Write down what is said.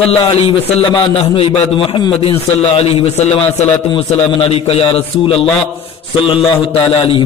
अलैहि वसल्लम नहनु इबादु मुहम्मदिन सल्लल्लाहु अलैहि वसल्लम सलातु व सलामुन अलैका या रसूल अल्लाह सल्लल्लाहु तआला अलैहि।